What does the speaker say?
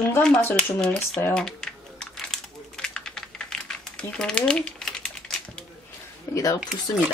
중간 맛으로 주문을 했어요. 이거를 여기다가 붓습니다.